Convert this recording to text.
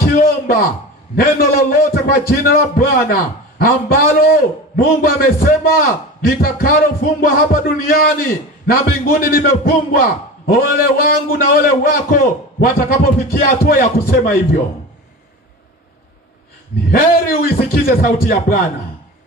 Kiomba neno lolote kwa jina la Bwana ambalo Mungu amesema litakalofungwa hapa duniani na mbinguni limefungwa, ole wangu na ole wako watakapofikia hatua ya kusema hivyo. Ni heri uisikize sauti ya Bwana.